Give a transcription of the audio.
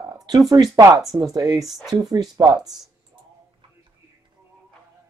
Two free spots, Mr. Ace. Two free spots.